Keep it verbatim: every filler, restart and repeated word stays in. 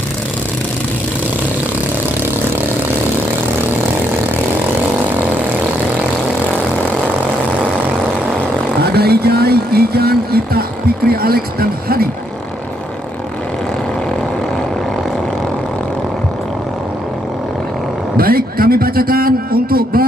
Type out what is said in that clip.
Ada Ijai, Ijan, Ita, Fikri, Alex, dan Hadi. Baik, kami bacakan untuk.